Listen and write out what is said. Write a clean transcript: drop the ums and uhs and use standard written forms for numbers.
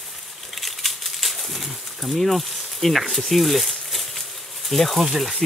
Caminos inaccesibles, lejos de la